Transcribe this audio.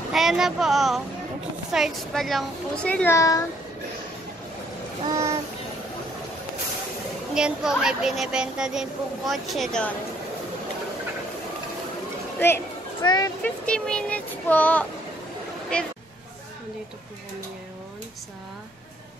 Ayan na po, oh. Search pa lang po sila. At yan po, may binibenta din po kotse doon. Wait, for 50 minutes po. Nandito po kami ngayon sa